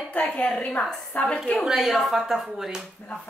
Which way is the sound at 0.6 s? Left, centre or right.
Left.